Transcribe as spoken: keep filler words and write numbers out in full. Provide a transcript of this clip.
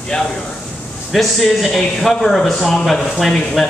Yeah, we are. This is a cover of a song by the Flaming Lips.